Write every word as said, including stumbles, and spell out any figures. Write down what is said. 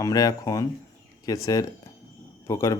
আমরা এখন কেসের প্রকার।